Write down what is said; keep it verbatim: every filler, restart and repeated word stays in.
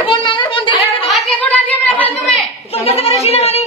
Phone मांग रहे, phone दे रहे। हाथ कैसे उठा दिया मेरे फालतू में? तुम कैसे करो शीला वाली?